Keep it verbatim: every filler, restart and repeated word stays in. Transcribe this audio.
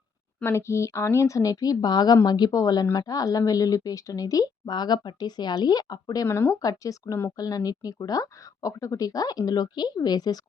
మనకి ఆనియన్స్ అనేవి బాగా మగ్గిపోవాలన్నమాట. అల్లం వెల్లుల్లి పేస్ట్ అనేది బాగా పట్టేసేయాలి. అప్పుడే మనము కట్ చేసుకున్న ముక్కలన్నింటినీ కూడా ఒకటొకటిగా ఇందులోకి వేసేసుకోవాలి.